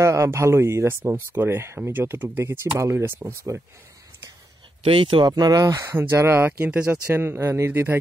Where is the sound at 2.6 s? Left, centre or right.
Right.